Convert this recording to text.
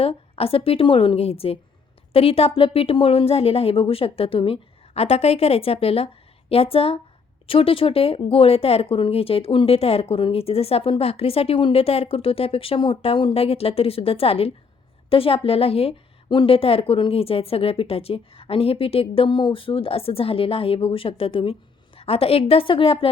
असं पीठ मळून घ्यायचं आहे. तर इथं आपलं पीठ मळून झालेलं आहे, बघू शकता तुम्ही. आता काय करायचं आपल्याला, याचा छोटे छोटे गोळे तयार करून घ्यायचे आहेत, उंडे तयार करून घ्यायचे. जसं आपण भाकरीसाठी उंडे तयार करतो त्यापेक्षा मोठा उंडा घेतला तरीसुद्धा चालेल. तसे आपल्याला हे उंडे तयार करून घ्यायचे आहेत सगळ्या पिठाचे. आणि हे पीठ एकदम मौसूद असं झालेलं आहे, बघू शकता तुम्ही. आता एकदा सगळे आपल्याला.